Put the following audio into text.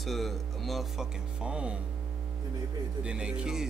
To a motherfucking phone than they kids.